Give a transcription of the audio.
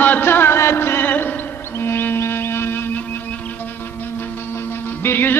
Hata etti. Bir yüzü.